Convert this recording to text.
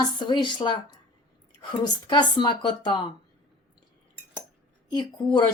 Нас вийшла хрустка смакота. І курочка.